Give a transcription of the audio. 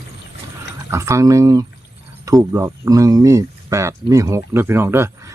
ฝั่งหนึ่ง ธูปดอกหนึ่งมี 8 มี 6 เด้อพี่น้องเด้อ